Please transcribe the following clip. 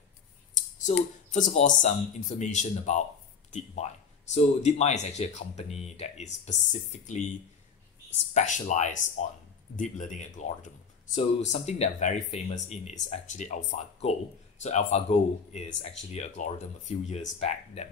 So first of all, some information about DeepMind. So DeepMind is actually a company that is specifically specialized on deep learning algorithm. So something they're very famous in is actually AlphaGo. So AlphaGo is actually an algorithm a few years back that